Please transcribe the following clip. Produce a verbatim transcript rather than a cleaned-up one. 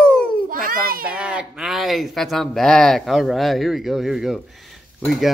Pats on back. Nice. Pats on back. All right. Here we go. Here we go. We got.